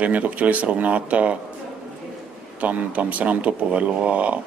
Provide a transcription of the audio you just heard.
Samozřejmě to chtěli srovnat a tam se nám to povedlo a